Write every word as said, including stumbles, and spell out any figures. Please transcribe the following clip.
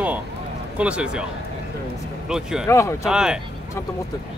もこの人ですよ、ロキ君。いや、ちゃんと、はい、ちゃんと持ってる。